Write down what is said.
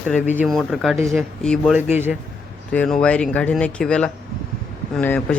બીજી મોટર કાઢી છે, એ બળી ગઈ છે, તો એનું વાયરિંગ કાઢી નાખી પહેલાં અને પછી.